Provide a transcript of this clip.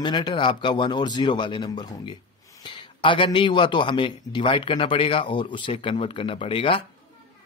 आपका 1 और 0 वाले नंबर होंगे। अगर नहीं हुआ तो हमें डिवाइड करना पड़ेगा और उसे कन्वर्ट करना पड़ेगा।